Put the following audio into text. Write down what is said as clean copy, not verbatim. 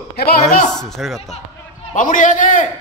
해봐, 해봐. 나이스, 잘 갔다. 마무리해야 돼.